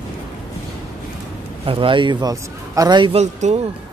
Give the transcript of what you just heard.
Arrivals. Arrival to.